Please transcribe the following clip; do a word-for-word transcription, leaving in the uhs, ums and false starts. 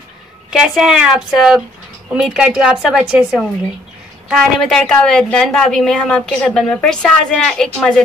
कैसे हैं आप सब? उम्मीद करती हूँ आप सब अच्छे से होंगे। खाने में तड़का विद अदनान भाभी में हम आपके खिदमत में फिर से हाजिर हैं एक मज़े।